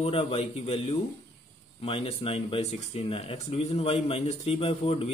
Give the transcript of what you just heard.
है, y की value -9/16 है। X division y -3/4।